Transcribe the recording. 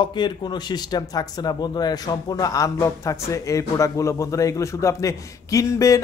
লকের কোনো সিস্টেম থাকছে না বন্ধুরা, সম্পূর্ণ আনলক থাকছে এই প্রোডাক্টগুলো বন্ধুরা। এগুলো শুধু আপনি কিনবেন।